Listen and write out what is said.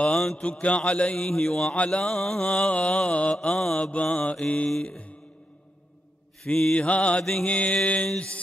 عليه وعلى آبائه في هذه.